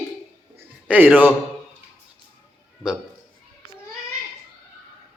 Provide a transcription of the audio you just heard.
ए hero बघ.